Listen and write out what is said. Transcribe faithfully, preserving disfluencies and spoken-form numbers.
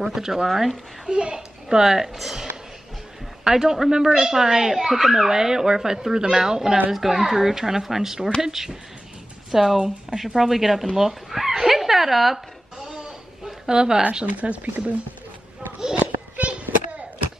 fourth of July, but I don't remember if I put them away or if I threw them out when I was going through trying to find storage. So I should probably get up and look. Pick that up! I love how Ashlyn says peekaboo. Peekaboo.